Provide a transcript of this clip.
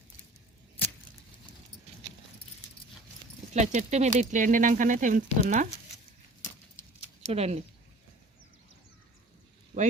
ఇట్లా చెట్టు మీద ఇట్లా ఎండినాకనే తెంచుతున్నా చూడండి.